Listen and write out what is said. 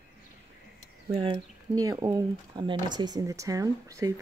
We are near all amenities in the town.